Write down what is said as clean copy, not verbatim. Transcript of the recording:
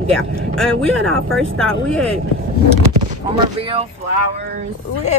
Yeah, and we at our first stop. We at Farmerville Flowers. We at